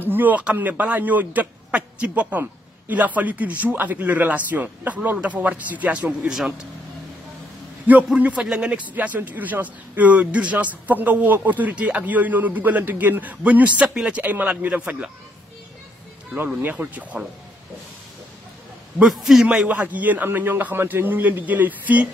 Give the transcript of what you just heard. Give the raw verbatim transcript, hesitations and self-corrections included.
Ñoo xam ne balaa ñoo jot paj ci boppam, il a fallu qu'il joue avec les relations, ndax loolu dafa war ci situation bu urgente. Yow, pour ñu faj la, nga nekk situation d'urgence d'urgence foog nga woo autorité ak yooyu noonu, dugalante génn ba ñu seppi la ci ay malade, ñu dem faj la. Loolu neexul ci xol. Ba fii may wax ak yéen, am na ñoo nga xamante ne ñu ngi leen di jëlee fii.